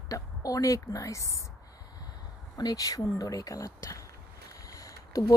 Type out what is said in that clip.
অনেক নাইস, অনেক সুন্দর এই কালারটা। তো।